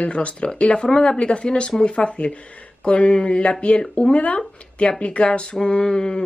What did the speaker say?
Rostro. Y la forma de aplicación es muy fácil. Con la piel húmeda te aplicas un